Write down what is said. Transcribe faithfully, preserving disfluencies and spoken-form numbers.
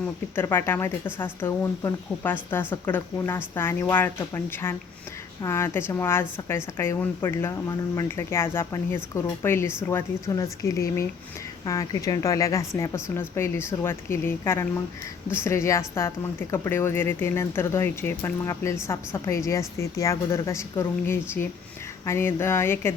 पित्तरपाटामध्ये कसं असतं, ऊन पण खूप असतं, असं कडक ऊन असतं आणि वाळतं पण छान. त्याच्यामुळं आज सकाळी सकाळी ऊन पडलं म्हणून म्हटलं की आज आपण हेच करू. पहिली सुरुवात इथूनच केली मी, किचन टॉयल्या घासण्यापासूनच पहिली सुरुवात केली, कारण मग दुसरे जे असतात मग ते कपडे वगैरे ते नंतर धुवायचे, पण मग आपल्याला साफसफाई जी असते ती अगोदर कशी करून घ्यायची. आणि एका.